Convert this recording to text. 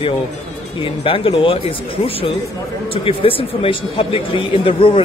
In Bangalore is crucial to give this information publicly in the rural.